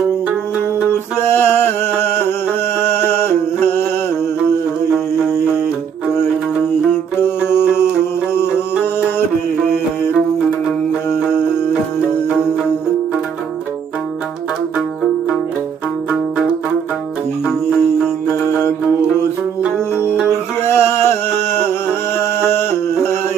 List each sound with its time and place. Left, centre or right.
1.2 s music: left
2.8 s a sound: left
7.2 s music: left
17.5 s music: centre
19.6 s music: centre
20.6 s music: left
22.2 s a sound: left